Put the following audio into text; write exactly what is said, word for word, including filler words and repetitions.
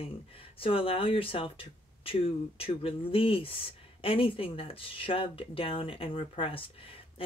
So allow yourself to, to, to release anything that's shoved down and repressed.